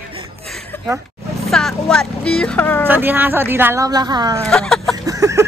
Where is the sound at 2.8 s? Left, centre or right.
Centre.